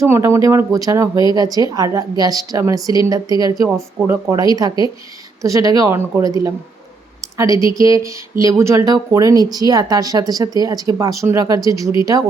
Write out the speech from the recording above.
মোটামুটি আমার গোছানো হয়ে গেছে। আর গ্যাসটা মানে সিলিন্ডার থেকে আর কি অফ করাই থাকে, তো সেটাকে অন করে দিলাম। আর এদিকে লেবু জলটাও করে নিচ্ছি। আর তার সাথে সাথে আজকে বাসন রাখার যে ঝুড়িটা।